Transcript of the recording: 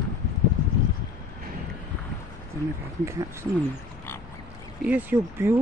Don't know if I can catch them. Yes, you're beautiful.